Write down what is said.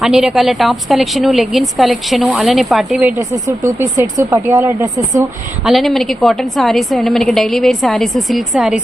అన్ని రకాల tops collection, leggings collection, అలానే party wear dresses, two piece sets, Patiala dresses, అలానే మనకి కాటన్ సారీస్ అండ్ మనకి daily wear saris, silk saris.